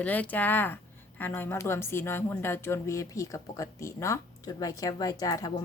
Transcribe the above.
เลยจ้า ฮานอยมารวมสี่น้อยหุ้นดาวโจนส์ VIP กับปกติเนาะจดไว้แคปไว้จ้าถ้าบ่